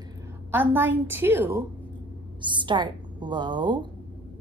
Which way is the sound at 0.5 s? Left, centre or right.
Centre.